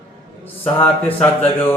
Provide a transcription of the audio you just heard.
6 ते 7 जागेवर.